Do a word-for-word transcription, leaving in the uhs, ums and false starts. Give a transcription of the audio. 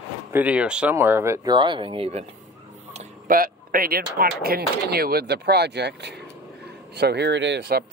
Video somewhere of it driving even. But they didn't want to continue with the project. So here it is up.